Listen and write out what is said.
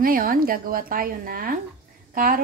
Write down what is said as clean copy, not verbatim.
Ngayon, gagawa tayo ng carrot.